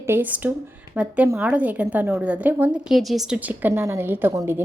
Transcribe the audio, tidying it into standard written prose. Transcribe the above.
Taste ಮತ್ತು ಮಾಡೋದು ಹೇಗಂತ ನೋಡೋದಾದರೆ 1 kgಯಷ್ಟು ಚಿಕನ್ನ ನಾನಿಲ್ಲಿ ತೊಗೊಂಡಿದ್ದೀನಿ.